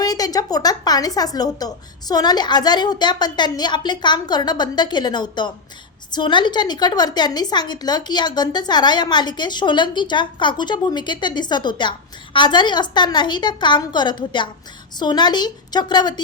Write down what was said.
त्यांच्या पोटात पाणी साचलं होतं. सोनाली आजारी होत्या, पण त्यांनी आपले काम करणं बंद केलं नव्हतं. सोनालीच्या निकटवर्तीयांनी सांगितलं की या गंधचारा या मालिकेत सोलंकीच्या काकूच्या भूमिकेत त्या दिसत होत्या. आजारी असतानाही त्या काम करत होत्या. सोनाली चक्रवर्ती.